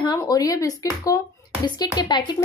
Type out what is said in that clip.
हम Oreo biscuit को biscuit के पैकेट में।